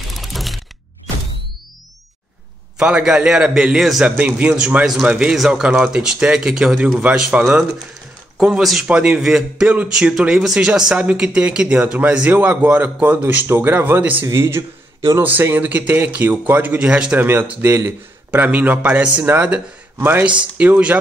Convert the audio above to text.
Fala galera, beleza? Bem-vindos mais uma vez ao canal AuthenTec, aqui é o Rodrigo Vaz falando. Como vocês podem ver pelo título aí, vocês já sabem o que tem aqui dentro, mas eu agora, quando estou gravando esse vídeo, eu não sei ainda o que tem aqui. O código de rastreamento dele, para mim, não aparece nada, mas eu já